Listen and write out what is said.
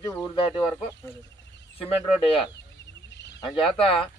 ఊరు దాటే వరకు సిమెంట్ రోడ్డు వేయాలి. అంచేత.